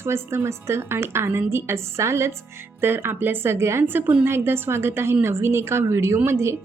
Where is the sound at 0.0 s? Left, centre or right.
Right.